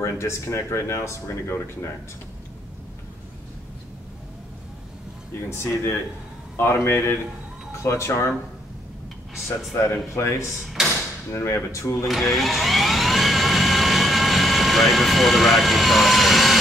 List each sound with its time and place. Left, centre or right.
0.0 s speech: left
5.5 s speech: left
10.8 s door: centre
11.3 s speech: left
12.1 s vehicle: centre